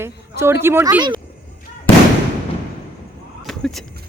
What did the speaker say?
চরকি মরকি।